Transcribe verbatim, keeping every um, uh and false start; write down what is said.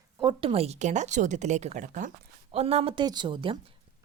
ഒട്ടും വൈകിക്കേണ്ട, ചോദ്യത്തിലേക്ക് കടക്കാം. ഒന്നാമത്തെ ചോദ്യം.